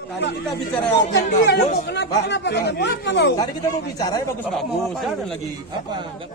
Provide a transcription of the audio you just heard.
Tadi kita bicara Bukan dia yang mau kenapa, kenapa, kenapa kau? Tadi kita mau bicara ya bagus-bagus, jangan lagi apa?